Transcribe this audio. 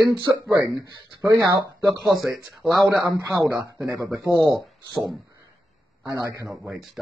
Into ring to bring out the closet louder and prouder than ever before, son. And I cannot wait.